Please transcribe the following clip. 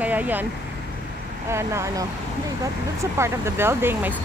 Kaya yan, na ano, that's a part of the building. May